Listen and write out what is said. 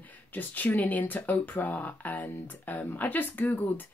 Just tuning in to Oprah, and I just Googled.